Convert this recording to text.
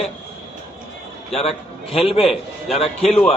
যারা খেলবে, যারা খেলোয়াড়।